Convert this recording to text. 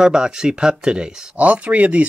carboxypeptidase. All three of these